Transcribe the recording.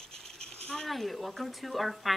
Hi, welcome to our final.